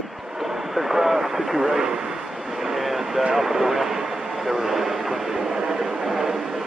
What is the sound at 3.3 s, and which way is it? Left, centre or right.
Speech, centre.